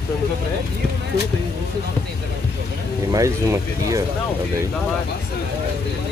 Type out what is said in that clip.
E mais uma aqui, ó. Olha aí.